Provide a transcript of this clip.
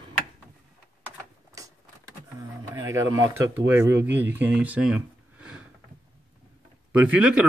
Man, I got them all tucked away real good. You can't even see them. But if you look at a